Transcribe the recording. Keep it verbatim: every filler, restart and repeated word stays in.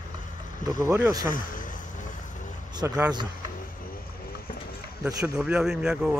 Dogovorio sam sa gazdom da ću da objavim njegovu.